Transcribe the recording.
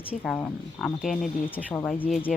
কারণ আমাকে এনে দিয়েছে সবাই, যে যে।